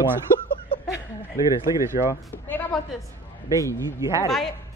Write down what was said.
One. Look at this, look at this, you all. Babe, I want this. Babe, you had it. Buy it?